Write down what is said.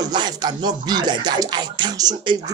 Life cannot be like that. I cancel every.